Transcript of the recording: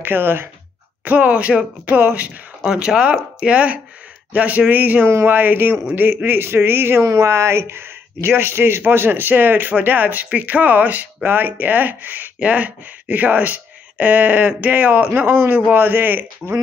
Killer. Plus on top, yeah. That's the reason why I didn't. It's the reason why justice wasn't served for Debs, because, right, yeah, because they are not only were they.